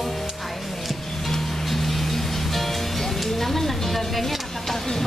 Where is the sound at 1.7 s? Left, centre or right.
Centre.